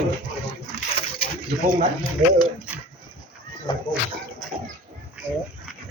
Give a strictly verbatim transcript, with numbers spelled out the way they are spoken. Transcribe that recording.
อยู่พงนั้น เออ